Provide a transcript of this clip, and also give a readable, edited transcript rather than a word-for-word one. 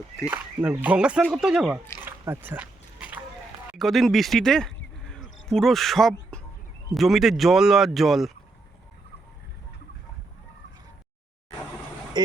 না, গঙ্গা স্নান করতেও যাবা? আচ্ছা। কদিন বৃষ্টিতে পুরো সব জমিতে জল আর জল।